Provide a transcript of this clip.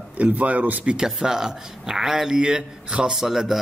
الفيروس بكفاءة عالية، خاصة لدى.